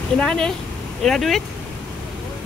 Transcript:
Ina ne? Ina do it?